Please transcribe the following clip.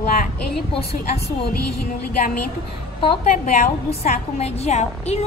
Ele possui a sua origem no ligamento palpebral do saco medial e no